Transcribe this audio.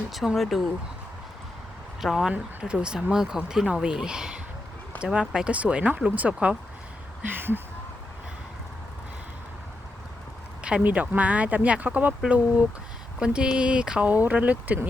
ช่วงฤดู ร้อนฤดูซัมเมอร์ของที่นอร์เวย์ จะว่าไปก็สวยเนาะหลุมศพเขา ใครมีดอกไม้ตามอยากเขาก็ว่าปลูก คนที่เขาระลึกถึง